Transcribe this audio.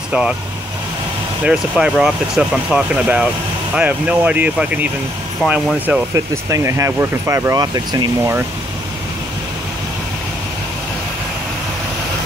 Stock. There's the fiber optic stuff I'm talking about. I have no idea if I can even find ones that will fit this thing that have working fiber optics anymore.